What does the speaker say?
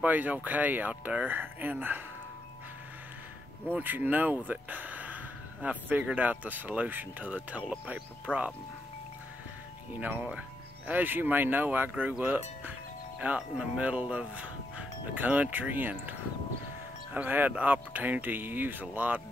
Everybody's okay out there, and I want you to know that I figured out the solution to the toilet paper problem. You know, as you may know, I grew up out in the middle of the country, and I've had the opportunity to use a lot of